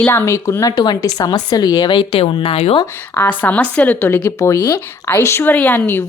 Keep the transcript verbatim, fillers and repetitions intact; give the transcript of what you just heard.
ఇలా మీకున్నటువంటి సమస్యలు ఏవైతే ఉన్నాయో ఆ సమస్యలు తొలగిపోయి ఐశ్వర్యాన్ని.